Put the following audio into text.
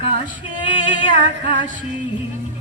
আকাশে আকাশে।